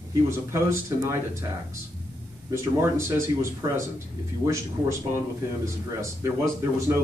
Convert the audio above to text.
He was opposed to night attacks. Mr. Martin says he was present. If you wish to correspond with him, his address. There was no